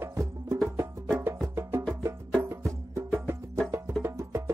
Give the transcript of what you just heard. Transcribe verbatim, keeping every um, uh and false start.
(no speech)